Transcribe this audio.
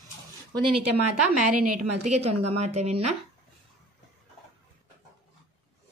ಒಂದೇನಿತ್ತೆ ಮಾತ ಮ್ಯಾರಿನೇಟ್ ಮಲ್ತಿಗೆ ತೊನ್ಗ ಮಾತವೆನ್ನ.